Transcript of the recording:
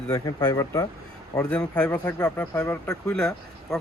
দেখেন ফাইবারটা original fibre থাকবে। আপনার ফাইবারটা খুলে।